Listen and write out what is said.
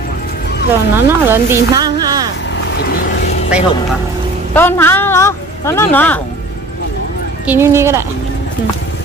Rồi nó lên đi ha ha. กินนี่ใส่ถุงปะ ต้นฮะเหรอnó กินอยู่นี่ก็ได้ กิน